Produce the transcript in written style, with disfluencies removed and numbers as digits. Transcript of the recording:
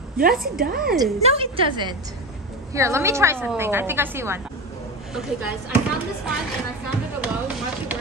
Yes, it does. No, it doesn't. Here, let me try something. I think I see one. Okay, guys, I found this one and I found it alone. Watch it.